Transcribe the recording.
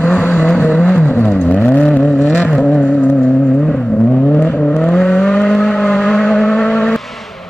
(no speech)